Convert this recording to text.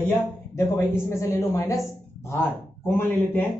भैया देखो भाई इसमें से ले लो माइनस बाहर, कॉमन ले लेते हैं।